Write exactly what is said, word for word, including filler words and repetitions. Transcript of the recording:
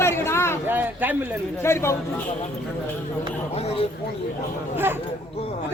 Time இல்லை எனக்கு. சரிப்பா, விட்டுரு.